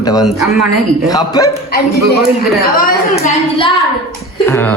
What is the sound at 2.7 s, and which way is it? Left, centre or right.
Speech, left.